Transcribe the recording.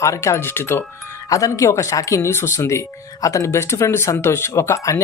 ఆర్కియాలజిస్టుతో. అతనికి ఒక shocking news వస్తుంది. అతని బెస్ట్ ఫ్రెండ్ సంతోష్ ఒక అన్య